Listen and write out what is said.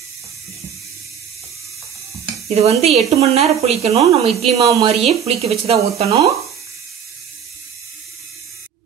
இது வந்து 8 மணி நேரம் புளிக்கணும். நம்ம இட்லி மாவு மாதிரியே புளிக்க வச்சு தான் ஊற்றணும்.